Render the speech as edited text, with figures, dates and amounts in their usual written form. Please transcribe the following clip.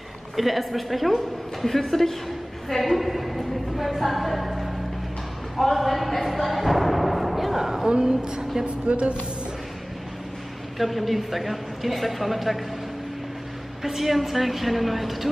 Ihre erste Besprechung. Wie fühlst du dich? Sehr gut. Ich bin super excited. Already best. Ja, und jetzt wird es, glaube ich, am Dienstag, ja. Dienstagvormittag passieren zwei kleine neue Tattoos.